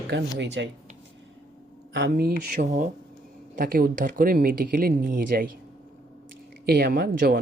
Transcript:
অজ্ঞান হয়ে যায়। আমি সহ তাকে উদ্ধার করে মেডিকেলে নিয়ে যাই। এই আমার জবান।